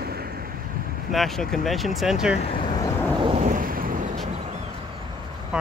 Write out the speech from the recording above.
National Convention Center.